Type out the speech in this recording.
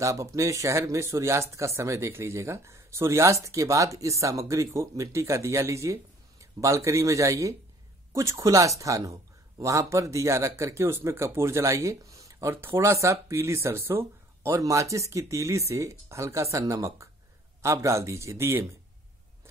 तो आप अपने शहर में सूर्यास्त का समय देख लीजिएगा। सूर्यास्त के बाद इस सामग्री को, मिट्टी का दिया लीजिए, बालकनी में जाइए, कुछ खुला स्थान हो वहां पर दिया रख करके उसमें कपूर जलाइए और थोड़ा सा पीली सरसों और माचिस की तीली से हल्का सा नमक आप डाल दीजिए दिए में।